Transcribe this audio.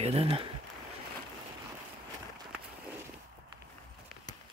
Jeden.